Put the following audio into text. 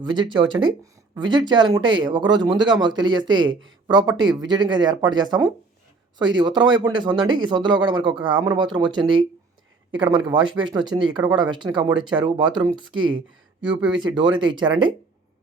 Visit చేయవచ్చండి. Visit చేయాలనుకుంటే ఒకరోజు ముందుగా మాకు తెలియజేస్తే ప్రాపర్టీ విజిటింగ్ అయితే ఏర్పాటు చేస్తాము. సో ఇది ఉత్తరం వైపు ఉండే సొందండి. ఈ సొంతలో కూడా మనకు ఒక కామన్ బాత్రూమ్ వచ్చింది. ఇక్కడ మనకి వాష్ బేసిన్ వచ్చింది. ఇక్కడ కూడా వెస్టర్న్ కమోడ్ ఇచ్చారు. బాత్రూమ్స్కి యూపీవీసీ డోర్ అయితే ఇచ్చారండి.